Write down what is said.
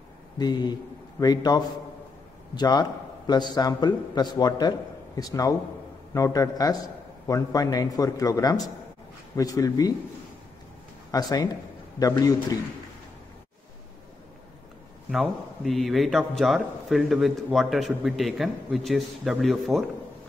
The weight of jar plus sample plus water is now noted as 1.94 kilograms, which will be assigned W3. Now the weight of jar filled with water should be taken, which is W4.